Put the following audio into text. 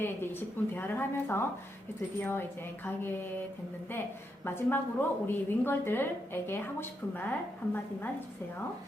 이제 20분 대화를 하면서 드디어 이제 가게 됐는데 마지막으로 우리 윙걸들에게 하고 싶은 말 한마디만 해주세요.